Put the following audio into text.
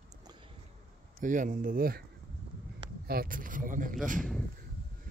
Ve yanında da atıl kalan evler.